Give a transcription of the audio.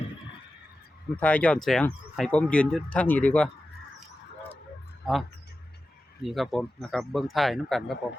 ผมถ่ายย้อนแสงให้ผมยืนอยู่ทางนี้ดีกว่า เอา นี่ครับผมนะครับ เบิ่งท้ายนำกันครับผม